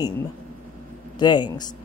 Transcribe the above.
Things.